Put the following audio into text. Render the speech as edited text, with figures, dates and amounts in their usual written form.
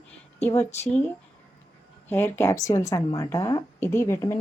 ఇవి వచ్చి hair capsules అనమాట. ఇది విటమిన్.